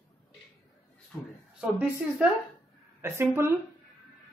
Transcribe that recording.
Student. So this is a simple.